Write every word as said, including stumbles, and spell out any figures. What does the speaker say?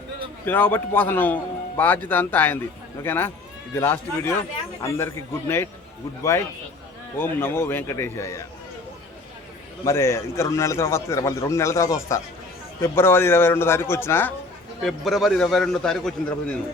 పిలవబట్టి పోతున్నాం, బాధ్యత అంతా ఆయనది. ఓకేనా? ఇది లాస్ట్ వీడియో. అందరికీ good night, good bye. ఓం నమో వెంకటేశాయ. మరి ఇంకా రెండు నెలల తర్వాత, మళ్ళీ రెండు నెలల తర్వాత వస్తా. ఫిబ్రవరి ఇరవై రెండు తారీఖు వచ్చిన, ఫిబ్రవరి ఇరవై రెండు తారీఖు వచ్చిన తర్వాత నేను.